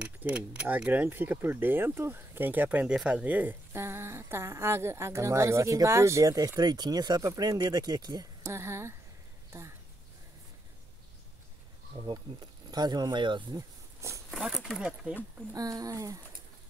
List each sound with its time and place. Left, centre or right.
0.0 s speech: centre
3.8 s speech: right
6.3 s speech: right
8.4 s speech: right
12.0 s speech: right
13.6 s a sound: right
14.3 s speech: centre
15.5 s speech: right